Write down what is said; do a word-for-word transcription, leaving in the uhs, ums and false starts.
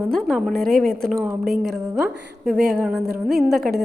வந்து நாம் நிறைவேற்றணும் அப்படிங்கிறது தான் விவேகானந்தர் வந்து இந்த கடிதம்.